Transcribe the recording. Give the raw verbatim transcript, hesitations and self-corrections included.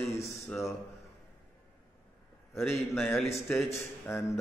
Is uh, very in the early stage and.